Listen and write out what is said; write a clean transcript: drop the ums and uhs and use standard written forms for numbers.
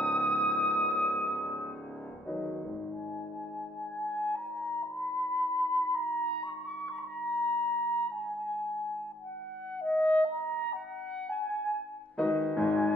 (no speech)